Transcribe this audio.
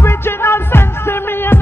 Original sense me.